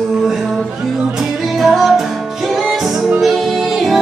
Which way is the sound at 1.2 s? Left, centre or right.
Centre.